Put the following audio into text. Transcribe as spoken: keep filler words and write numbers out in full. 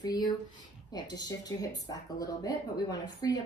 For you, you have to shift your hips back a little bit, but we wanna free up.